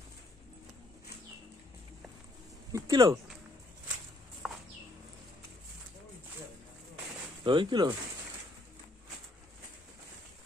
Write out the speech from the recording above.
Iki lho. Lho iki lho.